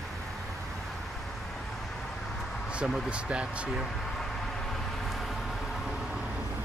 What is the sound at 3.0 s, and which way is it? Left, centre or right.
Speech, centre.